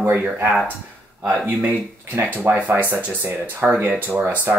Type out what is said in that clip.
Where you're at, you may connect to Wi-Fi, such as, say, at a Target or a